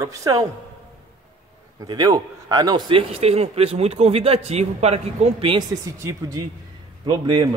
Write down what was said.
Opção. Entendeu? A não ser que esteja num preço muito convidativo para que compense esse tipo de problema.